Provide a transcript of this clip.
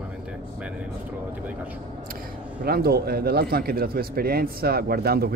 Sicuramente bene nel nostro tipo di calcio. Parlando dall'alto anche della tua esperienza, guardando